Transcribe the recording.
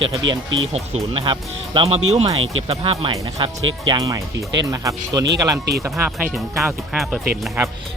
จดทะเบียนปี 60 นะครับ เรามาบิ้วใหม่เก็บสภาพใหม่นะครับ เช็คยางใหม่ 4 เส้นนะครับ ตัวนี้การันตีสภาพให้ถึง 95%นะครับ